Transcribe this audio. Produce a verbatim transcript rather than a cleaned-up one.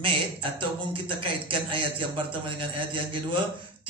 Ataupun kita kaitkan ayat yang pertama dengan ayat yang kedua.